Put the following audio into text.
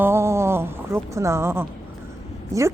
그렇구나. 이렇게.